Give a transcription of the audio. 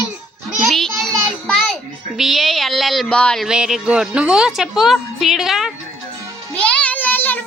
B. BALL, ball. Very good. నువ్వు చెప్పు స్పీడ్గా. BALL.